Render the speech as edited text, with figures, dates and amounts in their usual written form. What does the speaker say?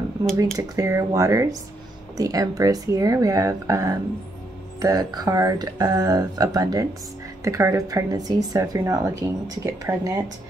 Moving to clear waters, the Empress here, we have the card of abundance, the card of pregnancy. So if you're not looking to get pregnant,